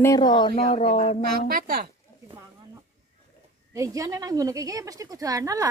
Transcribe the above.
Rono rono. Papat ta? Lah iya, nek nang ngono iki mesti kudu ana lah.